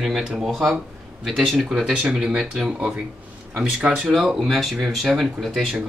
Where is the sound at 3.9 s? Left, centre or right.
Centre.